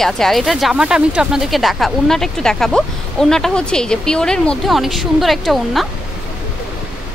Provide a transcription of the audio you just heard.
আছে। আর এটার জামাটা আমি একটু আপনাদেরকে ওড়নাটা একটু দেখাবো। ওড়নাটা হচ্ছে এই যে পিওরের মধ্যে অনেক সুন্দর একটা ওড়না।